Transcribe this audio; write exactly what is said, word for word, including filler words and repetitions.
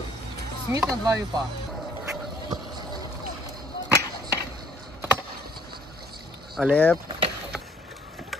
Сміт на два віпа. Алеп.